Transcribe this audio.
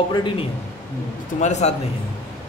Cooperative नहीं है, तुम्हारे साथ नहीं है।